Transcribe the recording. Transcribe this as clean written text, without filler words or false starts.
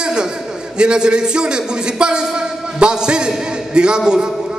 Y en las elecciones municipales va a ser, digamos,